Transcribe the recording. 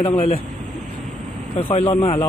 ต้องอะไรเลย ค่อยๆล่อนมาหาเรา